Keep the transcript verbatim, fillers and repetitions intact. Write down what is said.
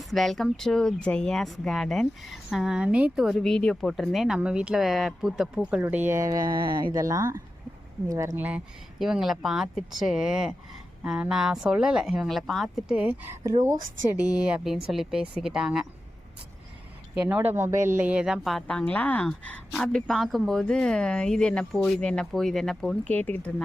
Welcome to Jaya's garden. நேற்று ஒரு video போட்டிருந்தேன், நம்ம வீட்டில் பூத்த பூக்களுடைய இதெல்லாம். இங்கே பாருங்களேன், இவங்களை பார்த்துட்டு, நான் சொல்லலை, இவங்களை பார்த்துட்டு ரோஸ் செடி அப்படின்னு சொல்லி பேசிக்கிட்டாங்க. என்னோடய மொபைல்லையே தான் பார்த்தாங்களா. அப்படி பார்க்கும்போது இது என்ன பூ, இது என்ன பூ, இது என்ன பூன்னு கேட்டுக்கிட்டு இருந்தாங்க.